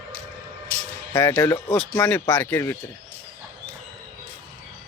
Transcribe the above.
হ্যাঁ, এটা হলো ওসমানী পার্কের ভিতরে।